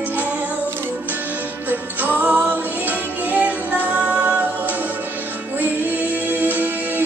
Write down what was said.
Help but falling in love with.